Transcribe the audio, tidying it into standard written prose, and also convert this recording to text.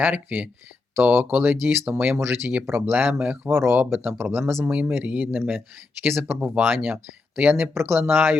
Церкві, то коли дійсно в моєму житті є проблеми, хвороби, там, проблеми з моїми рідними, якісь випробування, то я не проклинаю.